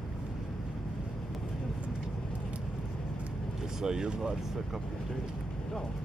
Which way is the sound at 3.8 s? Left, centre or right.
Centre.